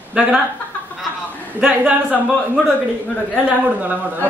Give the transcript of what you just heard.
ഇതാക്കണ, ഇതാണ് സംഭവം. ഇങ്ങോട്ട് നോക്കടി, ഇങ്ങോട്ട് നോക്കി. അല്ല, അങ്ങോട്ട് നോളാം, അങ്ങോട്ട്.